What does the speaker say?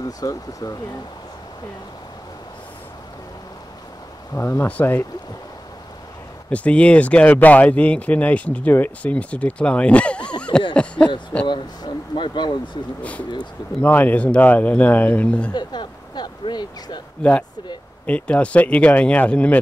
And soaked herself. Yeah. Well, I must say, as the years go by, the inclination to do it seems to decline. Yes. Well, my balance isn't what it used to be. Mine isn't either, no. But that bridge, that's a bit. It does set you going out in the middle.